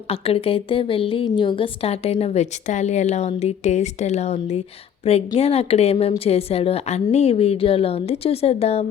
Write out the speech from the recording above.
అక్కడికైతే వెళ్ళి న్యూగా స్టార్ట్ అయిన వెజ్ థాలీ ఎలా ఉంది, టేస్ట్ ఎలా ఉంది, ప్రజ్ఞాన్ అక్కడ ఏమేమి చేశాడో అన్నీ ఈ వీడియోలో ఉంది, చూసేద్దాం.